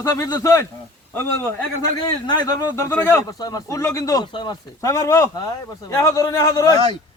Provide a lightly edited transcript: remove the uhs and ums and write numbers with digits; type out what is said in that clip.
Bit ধরছুন? ওই ওই এক সাল গেলি নাই ধরবো, ধরতো না কেউ। উঠলো কিন্তু। ছয় মারছে। ছয় মারবো। হ্যাঁ, এবার ছয়। এহ ধরুন, এহ ধরুন। ভাই।